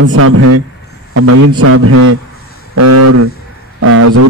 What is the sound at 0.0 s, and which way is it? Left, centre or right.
A man's voice, right.